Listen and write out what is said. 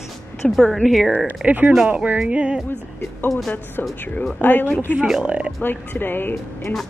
To burn here if you're not wearing it. Oh, that's so true. Like, you'll feel it. Like today, and